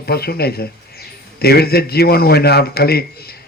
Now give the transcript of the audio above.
પશુ નહીં છે. તેવી રીતે જ જીવન હોય ને આ ખાલી.